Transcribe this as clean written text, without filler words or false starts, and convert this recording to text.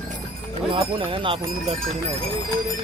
नाखून है ना, नाखून में दर्द थोड़ी ना होता।